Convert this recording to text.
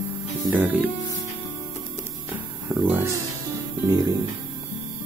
Dari luas miring.